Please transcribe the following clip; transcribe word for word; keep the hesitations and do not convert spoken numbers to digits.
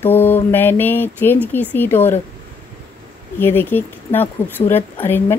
तो मैंने चेंज की सीट और ये देखिए कितना खूबसूरत अरेंजमेंट।